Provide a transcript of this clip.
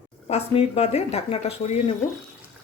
5 minute বাদে ঢাকনাটা সরিয়ে নেব।